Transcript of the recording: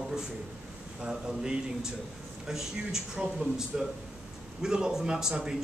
Are leading to are huge problems that, with a lot of the maps I've been